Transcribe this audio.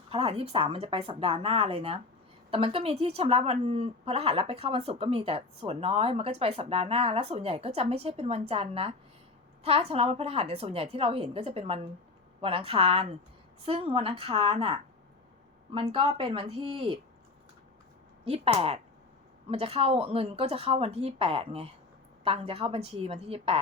พฤหัส23มันจะไปสัปดาห์หน้าเลยนะ แต่มันก็มีที่ชำระวันพฤหัสแล้วไปเข้าวันศุกร์ก็มีแต่ส่วนน้อย มันก็จะไปสัปดาห์หน้า และส่วนใหญ่ก็จะไม่ใช่เป็นวันจันทร์นะ ถ้าชำระวันพฤหัสเนี่ยส่วนใหญ่ที่เราเห็นก็จะเป็นวันอังคาร ซึ่งวันอังคารอ่ะ มันก็เป็นวันที่28มันจะเข้าเงินก็จะเข้าวันที่8ไง ตังจะเข้าบัญชีวันที่28